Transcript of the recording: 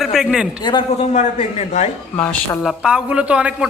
Pregnant. এবার প্রথমবারে pregnant ভাই। মাশাআল্লাহ, পাগুলো তো অনেক মোটা।